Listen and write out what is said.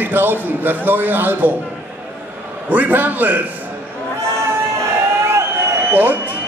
Draußen, das neue Album. Repentless. Und?